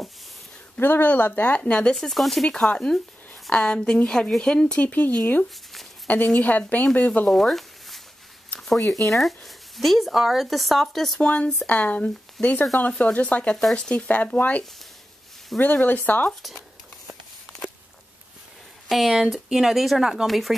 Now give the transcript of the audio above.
Really, really love that. Now this is going to be cotton. Then you have your hidden TPU, and then you have bamboo velour for your inner. These are the softest ones. These are going to feel just like a Thirsty Fabwipe. Really, really soft. And, you know, these are not going to be for